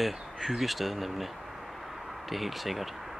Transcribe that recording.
Hyggested nemlig. Det er helt sikkert.